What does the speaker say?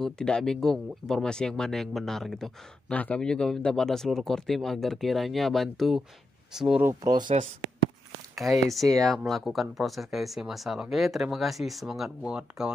Tidak bingung informasi yang mana yang benar gitu. Nah, kami juga meminta pada seluruh core team agar kiranya bantu seluruh proses KYC ya, melakukan proses KYC massal. Oke, terima kasih, semangat buat kawan.